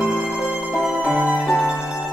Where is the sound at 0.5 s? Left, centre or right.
Right.